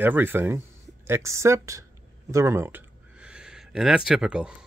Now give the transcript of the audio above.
Everything except the remote. And that's typical.